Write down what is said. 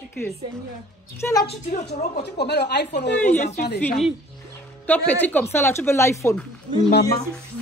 Seigneur. Tu es là, tu dis le tcholo, tu promets le iPhone aux enfants des gens. Toi, petit comme ça, là, tu veux l'iPhone. Maman.